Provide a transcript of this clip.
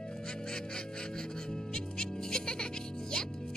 Yep.